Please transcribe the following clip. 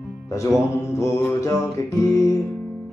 Dat is uw antwoord elke keer.